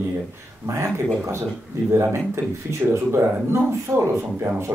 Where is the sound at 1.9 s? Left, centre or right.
Right.